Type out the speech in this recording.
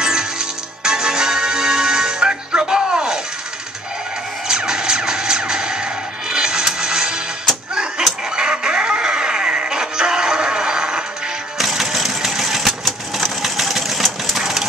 Extra ball!